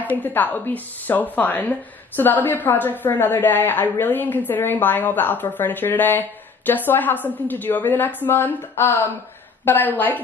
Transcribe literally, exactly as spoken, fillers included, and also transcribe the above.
I think that that would be so fun. So that'll be a project for another day. I really am considering buying all the outdoor furniture today, just so I have something to do over the next month. Um, but I like